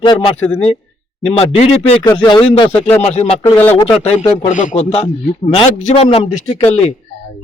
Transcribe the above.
Circular ಮಾಡಿಸಿದ್ದೀನಿ. ನಿಮ್ಮ DDP ಕರೆಸಿ ಅವರಿಂದ ಸರ್ಕ್ಯುಲರ್ ಮಾಡಿಸಿ, ಮಕ್ಕಳಿಗೆಲ್ಲ ಊಟ ಟೈಮ್ ಟೈಮ್ ಕೊಡಬೇಕು ಅಂತ. ಮ್ಯಾಕ್ಸಿಮಮ್ ನಮ್ಮ ಡಿಸ್ಟಿಕ್ಕಲ್ಲಿ.